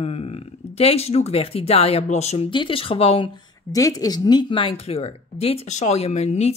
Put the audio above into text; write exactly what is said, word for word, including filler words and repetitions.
Deze doe ik weg, die Dahlia Blossom. Dit is gewoon, dit is niet mijn kleur. Dit zal je me niet